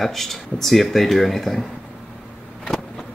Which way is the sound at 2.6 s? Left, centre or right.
Centre.